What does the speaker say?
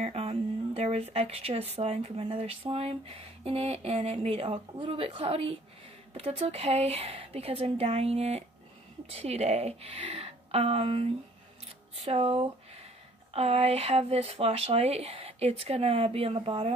There was extra slime from another slime in it, and it made it all a little bit cloudy, but that's okay because I'm dyeing it today. So I have this flashlight. It's gonna be on the bottom.